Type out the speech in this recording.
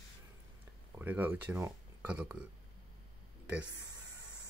これがうちの家族です。